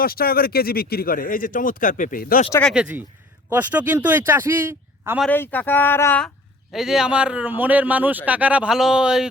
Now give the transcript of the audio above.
10 টাকা করে কেজি বিক্রি করে। এই যে চমৎকার পেঁপে 10 টাকা কেজি। কষ্ট কিন্তু এই চাষি, আমার এই কাকারা, এই যে আমার মনের মানুষ কাকারা ভালো এই।